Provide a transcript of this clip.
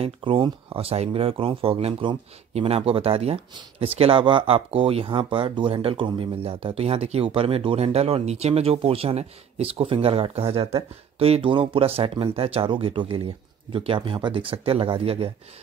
Chrome और side mirror chrome, fog lamp chrome, ये मैंने आपको बता दिया। इसके अलावा आपको यहाँ पर डोर हैंडल क्रोम भी मिल जाता है। तो यहाँ देखिए ऊपर में डोर हैंडल और नीचे में जो पोर्शन है इसको फिंगर गार्ड कहा जाता है। तो ये दोनों पूरा सेट मिलता है चारों गेटों के लिए, जो कि आप यहाँ पर देख सकते हैं लगा दिया गया है।